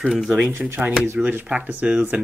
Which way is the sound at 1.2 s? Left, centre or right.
Right.